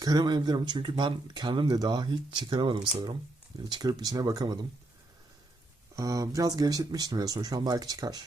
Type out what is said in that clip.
Çıkaramayabilirim çünkü ben kendim de daha hiç çıkaramadım sanırım. Yani çıkarıp içine bakamadım. Biraz gevşetmiştim en son. Şu an belki çıkar.